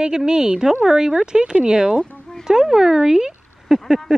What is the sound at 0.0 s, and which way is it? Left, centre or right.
Speech, centre.